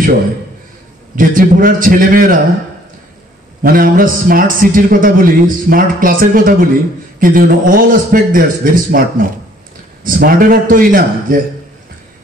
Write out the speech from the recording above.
বিষয় যে ত্রিপুরার ছেলেমেয়েরা, মানে আমরা স্মার্ট সিটির কথা বলি, স্মার্ট ক্লাসের কথা বলি, কিন্তু in all aspect they are very smart now. স্মার্টের অর্থ এই না যে।